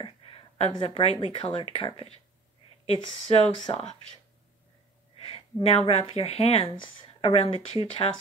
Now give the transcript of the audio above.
of the brightly colored carpet. It's so soft. Now wrap your hands around the two tassels.